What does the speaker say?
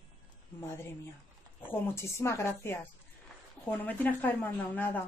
Madre mía. Jo, muchísimas gracias. Jo, no me tienes que haber mandado nada.